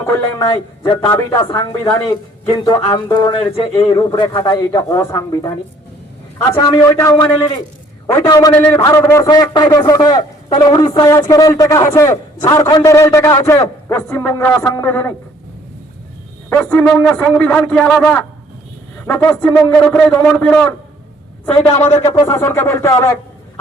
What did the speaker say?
করলেন নাই যে দাবিটা সাংবিধানিক, কিন্তু আন্দোলনের যে এই রূপরেখাটা এটা অসাংবিধানিক? আচ্ছা, আমি ওইটাও মানে নিলি, ওইটাও মানে নিলি, ভারতবর্ষ একটাই দেশ ওঠে, তাহলে উড়িষ্যায় আজকে রেল টাকা হচ্ছে, ঝাড়খণ্ডে রেল টাকা হচ্ছে, পশ্চিমবঙ্গে অসাংবিধানিক। পশ্চিমবঙ্গের সংবিধান কি আলাদা না পশ্চিমবঙ্গের উপরে দমন পীড়ন? সেইটা আমাদেরকে প্রশাসনকে বলতে হবে।